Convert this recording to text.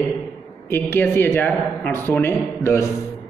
81,810.